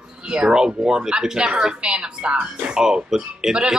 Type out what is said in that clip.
Yeah. They're all warm. They put you on your I'm never a feet. fan of socks. Oh, but But I've